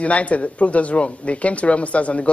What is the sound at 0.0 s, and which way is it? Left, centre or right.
Speech, left.